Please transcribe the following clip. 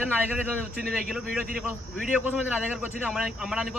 నా దగ్గర అయితే వచ్చింది వెహికల్. వీడియో కోసం అయితే నా దగ్గరకు వచ్చింది. అమ్మడానికి.